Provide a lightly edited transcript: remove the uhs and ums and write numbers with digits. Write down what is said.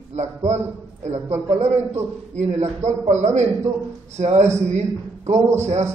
El actual Parlamento, y en el actual Parlamento se va a decidir cómo se hace.